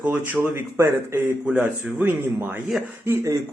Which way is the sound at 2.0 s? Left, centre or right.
Right.